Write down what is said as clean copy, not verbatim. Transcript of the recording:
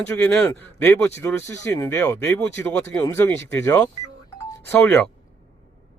한쪽에는 네이버 지도를 쓸 수 있는데요. 네이버 지도 같은 경우 음성 인식 되죠. 서울역.